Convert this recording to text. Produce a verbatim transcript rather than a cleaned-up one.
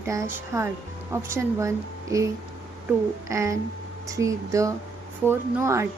Dash heart. Option one a, two an, three the, four no article.